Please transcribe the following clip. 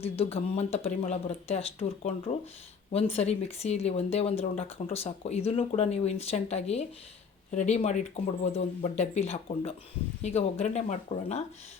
ಇದ್ದು ಗಮ್ಮಂತ ಪರಿಮಳ ಬರುತ್ತೆ. ಅಷ್ಟು ಹುರ್ಕೊಂಡ್ರು ಒಂದು ಸರಿ ಮಿಕ್ಸಿಲಿ ಒಂದೇ ಒಂದು ರೌಂಡ್ ಹಾಕ್ಕೊಂಡ್ರು ಸಾಕು. ಇದನ್ನು ಕೂಡ ನೀವು ಇನ್ಸ್ಟೆಂಟಾಗಿ ರೆಡಿ ಮಾಡಿ ಇಟ್ಕೊಂಡ್ಬಿಡ್ಬೋದು ಒಂದು ಡಬ್ಬಿಲಿ ಹಾಕ್ಕೊಂಡು. ಈಗ ಒಗ್ಗರಣೆ ಮಾಡ್ಕೊಳ್ಳೋಣ.